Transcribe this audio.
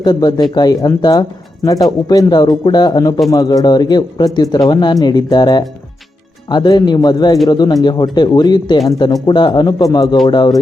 ಬದನೆಕಾಯಿ ಅಂತ ನಟ ಉಪೇಂದ್ರ ಅವರು ಕೂಡ ಅನುಪಮ ಗೌಡ ಅವರಿಗೆ ಪ್ರತ್ಯುತ್ತರವನ್ನು ನೀಡಿದ್ದಾರೆ. ಆದರೆ ನೀವು ಮದುವೆ ಆಗಿರೋದು ನನಗೆ ಹೊಟ್ಟೆ ಉರಿಯುತ್ತೆ ಅಂತಲೂ ಕೂಡ ಅನುಪಮ ಗೌಡ ಅವರು.